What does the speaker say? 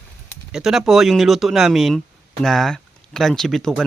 Ito na po yung niluto namin na crunchy bituka.